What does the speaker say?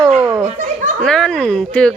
นั่นถืก